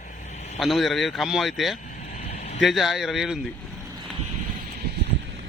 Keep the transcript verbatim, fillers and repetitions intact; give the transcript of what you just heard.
పంతొమ్మిది ఇరవై ఏళ్ళు ఖమ్మం అయితే తేజ ఇరవై ఏళ్ళు ఉంది.